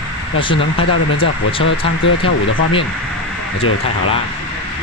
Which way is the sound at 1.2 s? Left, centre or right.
Centre.